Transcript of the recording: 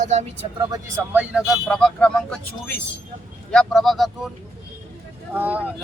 आज आम्ही छत्रपती संभाजीनगर प्रभाग क्रमांक 24 या प्रभागातून.